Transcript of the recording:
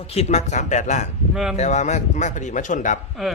คิดมัก 38 ล่าง แม่น แต่ว่ามาพอดีมาชนดับ